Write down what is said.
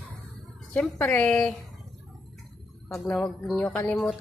Siyempre, wag na wag niyo kalimutan.